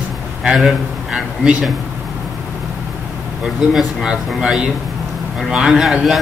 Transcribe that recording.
Error and omission. Urdu में समाअत फरमाइए। उन्वान है अल्लाह।